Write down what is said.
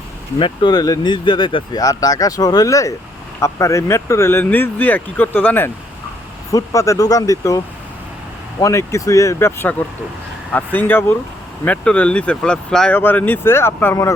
Metro রেলের নিচ দিয়ে যাইতেছি। আর ঢাকা শহর হইলে আপনার এই মেট্রো রেলের নিচ দিয়ে কি করতো জানেন? ফুটপাতে দোকান দিত, অনেক কিছু ব্যবসা করতো। আর Singapore metro rail নিচে, ফ্লাইওভারের নিচে আপনার মনে